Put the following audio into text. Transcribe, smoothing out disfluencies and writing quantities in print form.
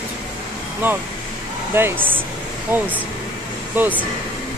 9, 10, 11, 12.